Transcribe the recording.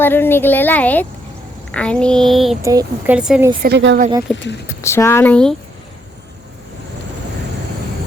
वरून निघलेला आहेत आणि इथे इकडचं निसर्ग बघा किती छान आहे.